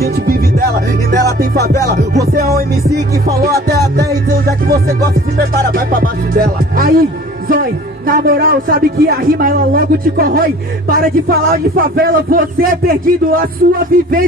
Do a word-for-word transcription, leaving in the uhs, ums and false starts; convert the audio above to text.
Gente vive dela e nela tem favela. Você é um M C que falou até a terra, então já que você gosta, se prepara, vai pra baixo dela. Aí, Zói, na moral, sabe que a rima ela logo te corrói. Para de falar de favela, você é perdido, a sua vivência.